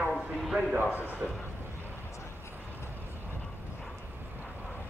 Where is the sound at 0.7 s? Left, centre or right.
Left.